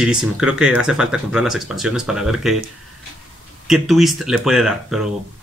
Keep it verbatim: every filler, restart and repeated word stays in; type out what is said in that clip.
Chidísimo. Creo que hace falta comprar las expansiones para ver qué, qué twist le puede dar, pero.